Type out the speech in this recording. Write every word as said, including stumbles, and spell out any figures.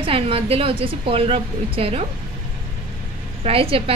And మధ్యలో వచ్చేసి pearl drop ఇచ్చారు. ప్రైస్ చెప్పాను.